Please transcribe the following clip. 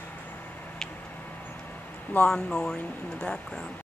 Lawn mowing in the background.